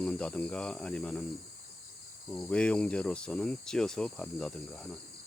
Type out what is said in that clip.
먹는다든가 아니면은 외용제로서는 찧어서 바른다든가 하는.